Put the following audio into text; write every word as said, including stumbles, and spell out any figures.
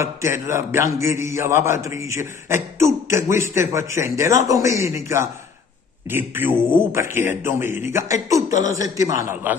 A terra, biancheria, lavatrice e tutte queste faccende. La domenica di più, perché è domenica, e tutta la settimana. La